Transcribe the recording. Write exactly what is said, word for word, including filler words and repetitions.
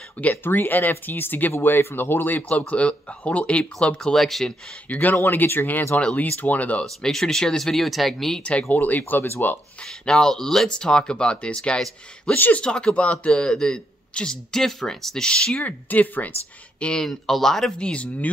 We get three N F Ts to give away from the Hodl Ape Club, HODL Ape Club collection. You're gonna wanna get your hands on at least one of those. Make sure to share this video, tag me, tag HODL Ape Club as well. Now, let's talk about this, guys. Let's just talk about the, the just difference, the sheer difference in a lot of these new